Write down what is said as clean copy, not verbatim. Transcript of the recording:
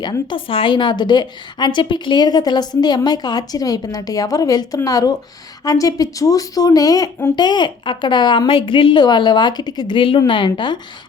అంత సాయినాథుడే అని చెప్పి క్లియర్గా తెలుస్తుంది. ఈ అమ్మాయికి ఆశ్చర్యం అయిపోయిందంట, ఎవరు వెళ్తున్నారు అని చెప్పి చూస్తూనే ఉంటే అక్కడ అమ్మాయి గ్రిల్, వాళ్ళ వాకిటికి గ్రిల్ ఉన్నాయంట.